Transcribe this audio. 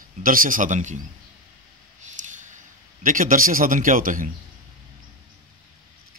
दृश्य साधन की। देखिए दृश्य साधन क्या होता है।